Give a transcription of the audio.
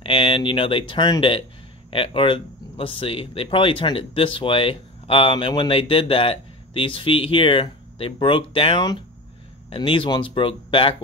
And, you know, they turned it, or let's see, they probably turned it this way. And when they did that, these feet here, they broke down, and these ones broke backwards.